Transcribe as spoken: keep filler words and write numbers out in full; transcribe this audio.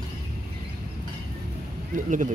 Look, look at the.